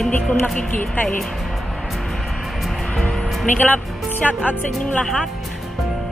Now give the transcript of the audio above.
Hindi ko nakikita eh. May shout out sa inyong lahat.